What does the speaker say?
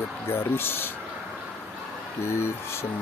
Garis di.